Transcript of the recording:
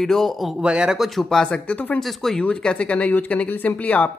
Video वगैरह को छुपा सकते हो। तो फ्रेंड्स इसको यूज कैसे करना है, यूज करने के लिए सिंपली आप।